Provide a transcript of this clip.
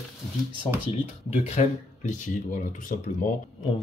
10 centilitres de crème liquide, voilà, tout simplement. On